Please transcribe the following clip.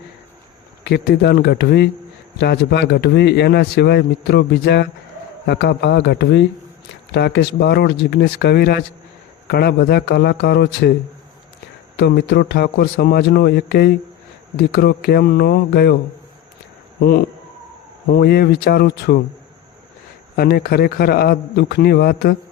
કીર્તિદાન ગઢવી, રાજભા ગઢવી, એના સિવાય મિત્રો બીજા હકાભા ગઢવી, રાકેશ બારોટ, જિજ્ઞેશ કવિરાજ, ઘણા બધા કલાકારો છે. તો મિત્રો, ઠાકોર સમાજનો એકેય દીકરો કેમ ન ગયો? હું એ વિચારું છું અને ખરેખર આ દુઃખની વાત.